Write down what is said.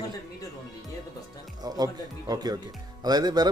Meter only near the bus stand. Okay. അതായത് വെറും